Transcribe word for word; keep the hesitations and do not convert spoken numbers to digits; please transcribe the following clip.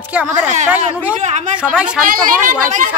আজকে আমাদের একটাই অনুরোধ, সবাই শান্ত হন। ওয়াইটি।